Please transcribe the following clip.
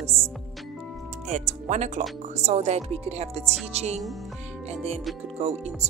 At 1 o'clock so that we could have the teaching and then we could go into